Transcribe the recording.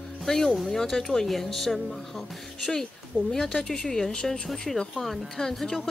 那因为我们要再做延伸嘛，哈，所以我们要再继续延伸出去的话，你看它就会。